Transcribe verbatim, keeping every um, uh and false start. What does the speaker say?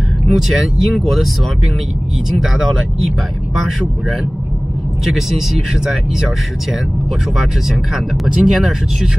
目前英国的死亡病例已经达到了一百八十五人。这个信息是在一小时前我出发之前看的。我今天呢是驱车。